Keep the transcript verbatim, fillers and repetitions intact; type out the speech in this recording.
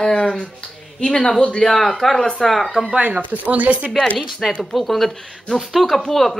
Именно вот для Карлоса комбайнов. То есть он для себя лично эту полку, он говорит, ну столько полок.